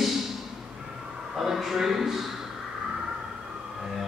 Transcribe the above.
Other trees?